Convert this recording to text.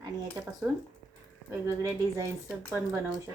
आणि याच्यापासून वेगवेगळ्या डिझाईन्स पण बनवू शकतो.